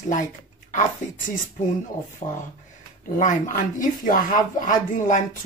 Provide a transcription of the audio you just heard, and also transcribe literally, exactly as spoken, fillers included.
Like half a teaspoon of uh, lime. And if you are have adding lime to